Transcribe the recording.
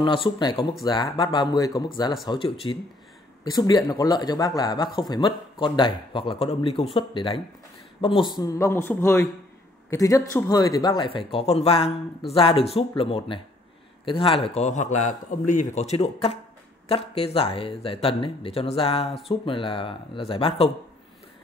Súp này có mức giá bát 30 có mức giá là 6,9 triệu. Cái súp điện nó có lợi cho bác là bác không phải mất con đẩy hoặc là con âm ly công suất để đánh. Bác mua súp hơi. Cái thứ nhất súp hơi thì bác lại phải có con vang ra đường súp là một này. Cái thứ hai là phải có, hoặc là âm ly phải có chế độ cắt cái giải giải tần ấy để cho nó ra súp này là giải bát không.